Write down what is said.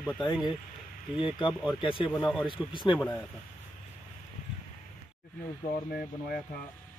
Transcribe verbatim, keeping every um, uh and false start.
बताएंगे कि ये कब और कैसे बना और इसको किसने बनाया था। इसने उस दौर में बनवाया था।